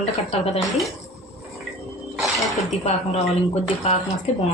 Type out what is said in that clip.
కట్టాలి కదండి, కొద్ది పాకం రావాలి, ఇంకొద్ది పాకం వస్తే బాగుంటుంది.